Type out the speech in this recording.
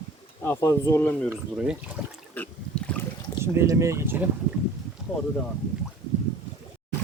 Daha fazla zorlamıyoruz burayı. Şimdi elemeye geçelim. Orada devam edelim.